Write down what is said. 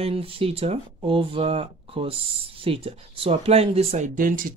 Theta over cos theta. So applying this identity.